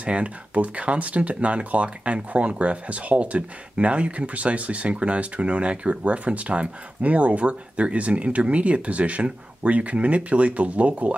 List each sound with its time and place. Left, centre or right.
0.0 s speech: right